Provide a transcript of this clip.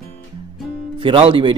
Viral di media.